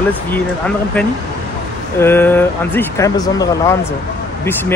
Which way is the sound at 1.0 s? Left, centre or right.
Centre.